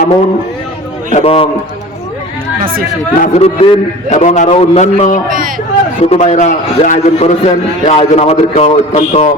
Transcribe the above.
মামুন এবং নাসিরউদ্দিন এবং আরো অন্যান্য ছোট ভাইরা যে আয়োজন করেছেন, এই আয়োজন আমাদেরকে অত্যন্ত